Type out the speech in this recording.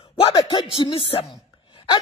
Woabɛka gyimisɛm.